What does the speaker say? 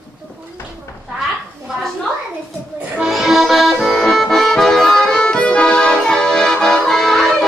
Так, уважно.